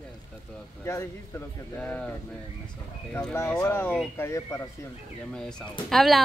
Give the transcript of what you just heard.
Ya está todo aclarado. Ya dijiste lo que te Ya me solté. ¿Habla ahora o callé para siempre? Ya me desahogué. Habla.